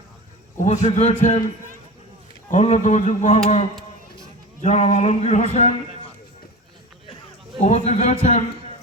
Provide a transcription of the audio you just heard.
উপস্থিত রয়েছেন অন্যতম যুগ্ম আহ্বায়ক জনাব আলমগীর হোসেন, উপস্থিত রয়েছেন।